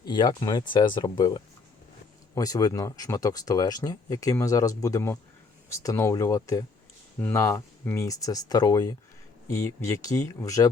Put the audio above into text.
Як ми це зробили? Ось видно шматок столешні, який ми зараз будемо встановлювати на місце старої, і в якій вже